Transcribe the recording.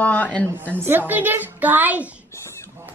And salt. Look at this, guys.